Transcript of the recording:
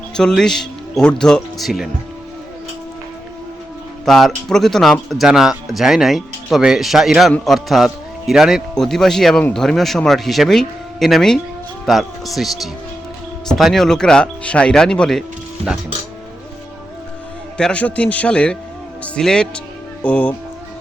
40 ঊর্ধ্ব ছিলেন। তার প্রকৃত নাম জানা যায় নাই, তবে শাহ ইরান অর্থাৎ ইরানের অধিবাসী এবং ধর্মীয় সম্রাট হিসেবেই এ নামেই তার সৃষ্টি। স্থানীয় লোকেরা শাহ ইরানি বলে ডাকেন। 1303 সালের সিলেট ও